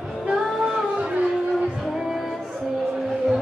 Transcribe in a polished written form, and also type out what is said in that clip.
No, you can't see.